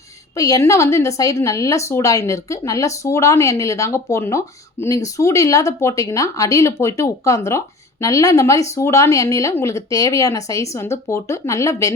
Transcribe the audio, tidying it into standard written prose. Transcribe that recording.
இப்போ எண்ணெய் வந்து இந்த சைடு நல்லா சூடாயின்னு இருக்குது. நல்லா சூடான எண்ணெயில் தாங்க போடணும். நீங்கள் சூடு இல்லாத போட்டிங்கன்னா அடியில் போயிட்டு உட்காந்துரும். நல்லா இந்த மாதிரி சூடான எண்ணெயில் உங்களுக்கு தேவையான சைஸ் வந்து போட்டு நல்லா.